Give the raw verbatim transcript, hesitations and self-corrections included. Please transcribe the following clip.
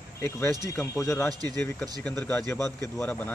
एक waste decomposer राष्ट्रीय जैविक कृषि केंद्र गाजियाबाद के द्वारा बना।